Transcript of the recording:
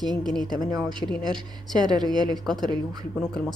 جنيه 28 قرش. سعر الريال القطري اليوم في البنوك المصرية.